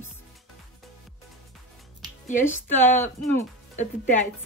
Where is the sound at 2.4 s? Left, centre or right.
Centre.